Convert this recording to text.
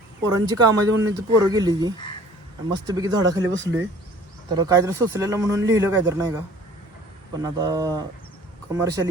पोरांची कामाची म्हणून इथं पोरं गेली की आणि मस्तपैकी झाडाखाली बसलोय. तर काहीतरी सुचलेलं म्हणून लिहिलं काहीतरी नाही का, पण आता कमर्शियल.